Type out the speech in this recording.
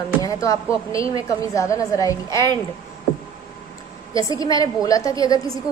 कमियां हैं, तो आपको अपने ही में कमी ज़्यादा नजर आएगी। एंड जैसे कि मैंने बोला था कि अगर किसी को